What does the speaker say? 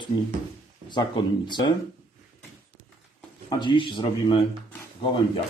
Zakonnice. A dziś zrobimy gołębiaka.